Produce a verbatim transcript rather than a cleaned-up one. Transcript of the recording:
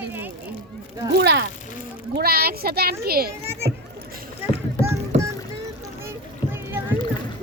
গুড়া গুড়া একসাথে আটকে।